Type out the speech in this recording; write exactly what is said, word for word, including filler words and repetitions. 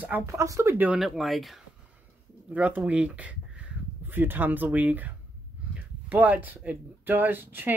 I'll, I'll still be doing it like throughout the week, a few times a week, but it does change.